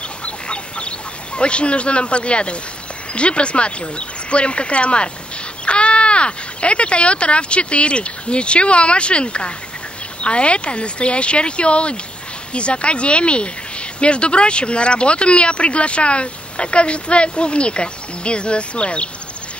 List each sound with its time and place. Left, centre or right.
0.2 s duck: left
3.2 s speech: left